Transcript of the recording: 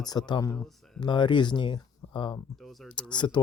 Там на різні ситуації.